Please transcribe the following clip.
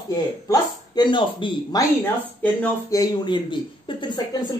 A plus n of B minus n of A union B. Within സെക്കൻഡ്സിൽ.